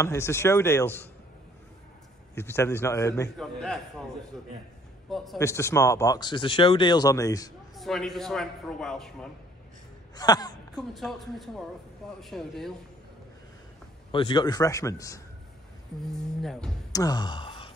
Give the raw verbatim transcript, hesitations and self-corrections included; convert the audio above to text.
It's the show deals. He's pretending he's not heard me. He's gone deaf all of a sudden. What, sorry? Mister Smartbox, is the show deals on these? twenty percent for a Welshman. Come and talk to me tomorrow about a show deal. What, have you got refreshments? No. Oh.